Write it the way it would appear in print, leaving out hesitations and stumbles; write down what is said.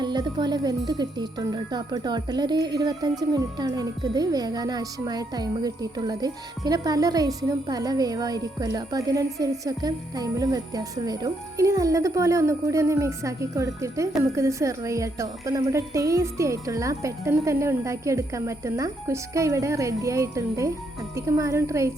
നല്ലതുപോലെ വെന്ത് കിട്ടിയിട്ടുണ്ട് കേട്ടോ. അപ്പോൾ ടോട്ടൽ ഒരു 25 മിനിറ്റാണ് എനിക്കിത് വേകാൻ ആവശ്യമായ ടൈം കിട്ടിയിട്ടുള്ളത്. പിന്നെ പല റൈസിനും പല വേവായിരിക്കുമല്ലോ, അപ്പോൾ അതിനനുസരിച്ചൊക്കെ ടൈമിലും വ്യത്യാസം വരും. ഇനി നല്ലതുപോലെ ഒന്നുകൂടി ഒന്ന് മിക്സ് ആക്കി കൊടുത്തിട്ട് നമുക്കിത് സെർവ് ചെയ്യാം കേട്ടോ. അപ്പോൾ നമ്മുടെ ടേസ്റ്റി ആയിട്ടുള്ള പെട്ടെന്ന് തന്നെ ഉണ്ടാക്കിയെടുക്കാൻ പറ്റുന്ന കുഷ്ക ഇവിടെ റെഡി ആയിട്ടുണ്ട്. അധികം ആരും ട്രൈ